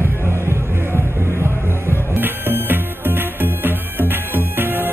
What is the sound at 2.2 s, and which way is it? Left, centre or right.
Music, right.